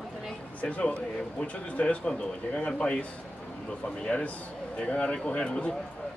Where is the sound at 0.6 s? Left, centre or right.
Left.